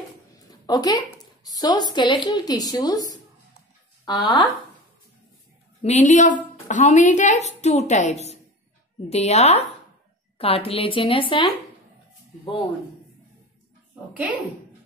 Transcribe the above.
Okay, so skeletal tissues are mainly of how many types? Two types. They are cartilaginous and bone. Okay.